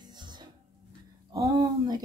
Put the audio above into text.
Oh my.